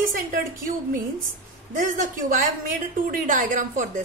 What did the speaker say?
Centered cube means this is the cube. I have made a 2D diagram for this.